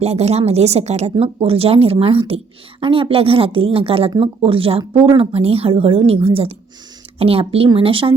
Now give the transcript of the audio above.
आपल्या घरामध्ये सकारात्मक ऊर्जा निर्माण होते आणि आपल्या घरातील नकारात्मक ऊर्जा पूर्णपणे हळूहळू निघून जाते आणि आपली मनशांती.